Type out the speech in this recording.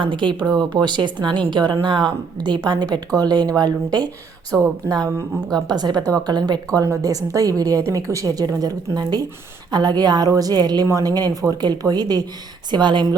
అందుకే ఇప్పుడు పోస్ట్ చేస్తున్నాను. ఇంకెవరన్నా దీపాన్ని పెట్టుకోలేని వాళ్ళు ఉంటే సో నా కంపల్సరీ ప్రతి ఒక్కళ్ళని పెట్టుకోవాలనే ఉద్దేశంతో ఈ వీడియో అయితే మీకు షేర్ చేయడం జరుగుతుందండి. అలాగే ఆ రోజు ఎర్లీ మార్నింగ్ నేను 4కి వెళ్ళిపోయి శివాలయంలో.